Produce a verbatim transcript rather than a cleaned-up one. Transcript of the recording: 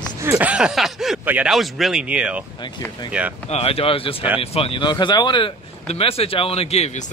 But yeah, that was really new. Thank you, thank Yeah. you. Oh, I, I was just having fun, you know, because I want to. The message I want to give is.